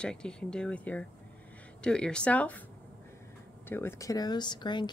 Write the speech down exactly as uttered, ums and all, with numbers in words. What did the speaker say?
You can do with your, do it yourself, do it with kiddos, grandkids.